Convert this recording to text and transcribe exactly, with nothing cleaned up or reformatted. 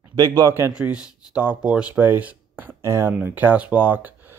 Big block entries, stock bore space, and cast block.